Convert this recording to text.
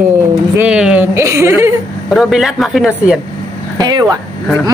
زين. روبيلات ما في نسيان. أيوه.